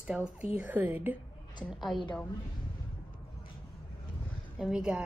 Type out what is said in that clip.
Stealthy hood. It's an item. And we got